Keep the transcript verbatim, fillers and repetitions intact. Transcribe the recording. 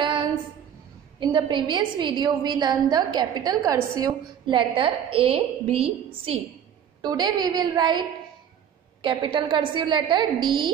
In the previous video we learned the capital cursive letter A, B, C. Today we will write capital cursive letter D.